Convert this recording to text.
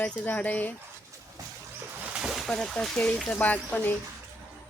झाड आहे, परत केळीचं बाग पण आहे.